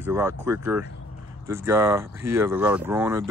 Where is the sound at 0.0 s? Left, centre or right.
Centre.